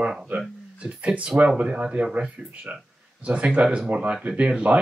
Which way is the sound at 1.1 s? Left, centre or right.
Right.